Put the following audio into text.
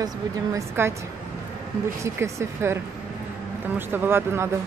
Сейчас будем искать бутик СФР, потому что Владу надо.